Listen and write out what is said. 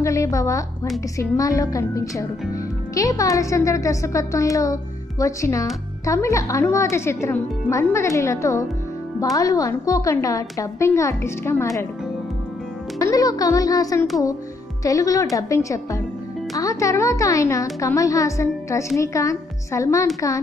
భవ వంటి సినిమాల్లో కనిపించారు. కె బాలచందర్ దర్శకత్వంలో వచ్చిన తమిళ అనువాద చిత్రం మన్మథలీలతో బాలు అనుకోకుండా డబ్బింగ్ ఆర్టిస్ట్గా మారాడు. అందులో కమల్ హాసన్కు తెలుగులో డబ్బింగ్ చెప్పాడు. ఆ తర్వాత ఆయన కమల్ హాసన్, రజనీకాంత్, సల్మాన్ ఖాన్.